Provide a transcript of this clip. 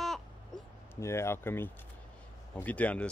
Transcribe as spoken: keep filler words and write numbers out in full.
Yeah, Alchemy. I'll get down to